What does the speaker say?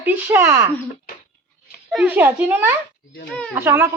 পিসা, পিসা চিনো না? আসো আমার।